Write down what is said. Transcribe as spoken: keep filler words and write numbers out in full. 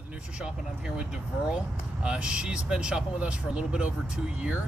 The NutriShop, and I'm here with Deverl. Uh, she's been shopping with us for a little bit over two years.